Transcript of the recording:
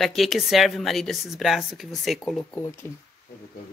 Pra que que serve, marido, esses braços que você colocou aqui?